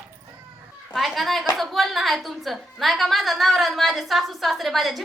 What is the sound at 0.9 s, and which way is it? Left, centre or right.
A woman's voice, centre.